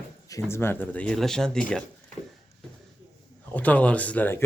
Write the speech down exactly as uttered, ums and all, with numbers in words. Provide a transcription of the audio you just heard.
İkinci mərtəbədə yerləşən digər otaqları sizlərə.